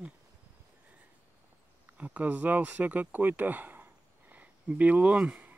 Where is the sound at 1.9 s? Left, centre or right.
Centre.